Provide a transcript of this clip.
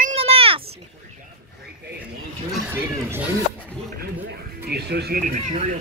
The mask. The associated materials.